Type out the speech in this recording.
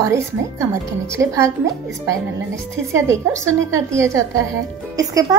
और इसमें कमर के निचले भाग में स्पाइनल एनेस्थीसिया देकर सुन्न कर दिया जाता है। इसके बाद।